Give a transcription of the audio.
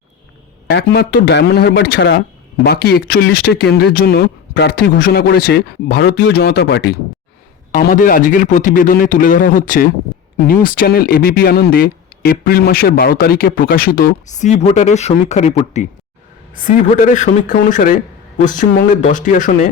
একমাত্র ডায়মন্ড হারবার ছাড়া বাকি 41টি কেন্দ্রের জন্য প্রার্থী ঘোষণা করেছে ভারতীয় জনতা পার্টি। আমাদের আজকের প্রতিবেদনে তুলে ধরা হচ্ছে news channel ABP আনন্দে এপ্রিল মাসের 12 তারিখে প্রকাশিত সি ভোটারের সমীক্ষা রিপোর্টটি। সি ভোটারের সমীক্ষা অনুসারে পশ্চিমবঙ্গের 10টি আসনে।